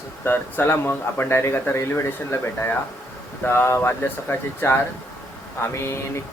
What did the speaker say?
तर चला मग आपण डायरेक्ट आता रेल्वे स्टेशनला भेटाया. आता वाजले सकाळचे 4, आम्ही.